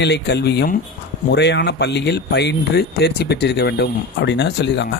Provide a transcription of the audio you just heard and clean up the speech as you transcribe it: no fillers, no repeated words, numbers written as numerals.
கல்வியும் முறையான பள்ளியில் பயின்று தேர்ச்சி பெற்றிருக்க வேண்டும் அப்படின்னு சொல்லியிருக்காங்க.